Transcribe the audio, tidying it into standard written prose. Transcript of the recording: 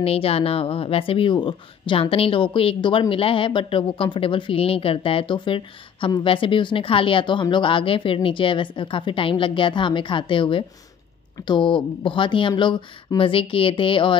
नहीं जाना, वैसे भी जानता नहीं लोगों को, एक दो बार मिला है बट वो कंफर्टेबल फील नहीं करता है। तो फिर हम वैसे भी उसने खा लिया तो हम लोग आ गए फिर नीचे। वैसे काफ़ी टाइम लग गया था हमें खाते हुए, तो बहुत ही हम लोग मज़े किए थे। और।